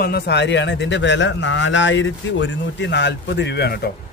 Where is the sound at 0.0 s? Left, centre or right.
Left.